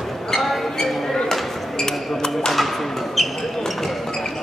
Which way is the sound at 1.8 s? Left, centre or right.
Centre.